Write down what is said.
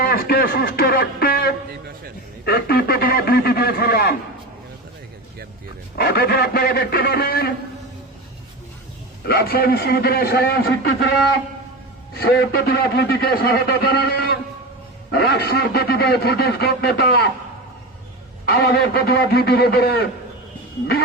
দেশকে সুষ্ঠু রাখতে একটি প্রতিবাদ লিপি দিয়েছিলাম। অথচ আপনারা দেখতে পাবেন, রাজশাহী বিশ্ববিদ্যালয়ের সাধারণ শিক্ষার্থীরা সেই প্রতিবাদ লিপিকে স্বাগত জানালো। রাকসুর কতিপয় ফুটেজ নেতা আমাদের প্রতিবাদ লিপির উপরে।